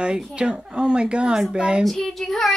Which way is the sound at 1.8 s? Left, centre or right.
Centre.